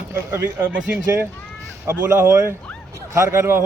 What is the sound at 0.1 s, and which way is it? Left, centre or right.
Speech, right.